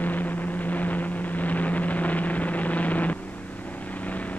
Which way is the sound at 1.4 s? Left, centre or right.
Left.